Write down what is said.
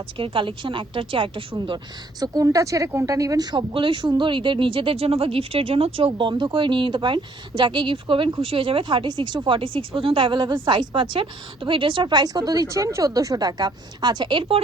আজকের কালেকশন একটার চেয়ে একটা সুন্দর। সো কোনটা ছেড়ে কোনটা নেবেন, সবগুলোই সুন্দর। ঈদের নিজেদের জন্য বা গিফটের জন্য চোখ বন্ধ করে নিয়ে নিতে পারেন। যাকে গিফট করবেন খুশি হয়ে যাবে। 36 to 46 পর্যন্ত অ্যাভেলেবেল সাইজ পাচ্ছেন। তো ভাই, ড্রেসটার প্রাইস কত দিচ্ছেন? 1400 টাকা। আচ্ছা, এরপরে।